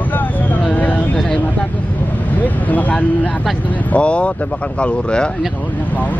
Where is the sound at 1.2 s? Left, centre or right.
Left.